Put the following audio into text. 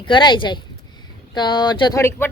ઘરાઈ જાય. તો જો થોડીક.